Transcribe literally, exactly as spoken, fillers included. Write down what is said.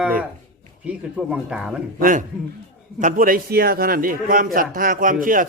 เลข ผีคือชั่วบังตามัน เออท่านผู้ใดเชียร์เท่านั้นดิความศรัทธาความเชื่อ